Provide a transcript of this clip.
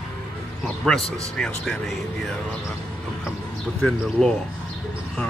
My breasts are, you understand me? Yeah, I'm within the law. All